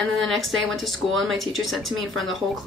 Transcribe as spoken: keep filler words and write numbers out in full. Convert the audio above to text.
And then the next day I went to school and my teacher said to me in front of the whole class,